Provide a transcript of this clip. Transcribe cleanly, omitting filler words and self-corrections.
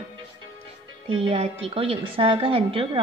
Thì chị có dựng sơ cái hình trước rồi.